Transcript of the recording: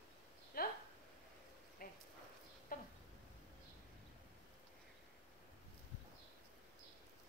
Lol. Ven, toma.